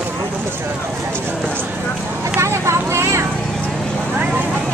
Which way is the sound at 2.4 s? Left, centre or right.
Right.